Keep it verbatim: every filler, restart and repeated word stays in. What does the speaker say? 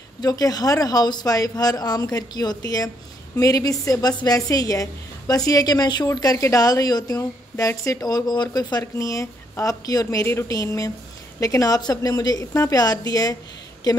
जो कि हर house wife, हर आम घर की होती है। मेरी भी बस वैसे ही है, बस ये है कि मैं शूट करके डाल रही होती हूँ, that's it, और और कोई फ़र्क नहीं है आपकी और मेरी रूटीन में। लेकिन आप सब ने मुझे इतना प्यार दिया है। कि।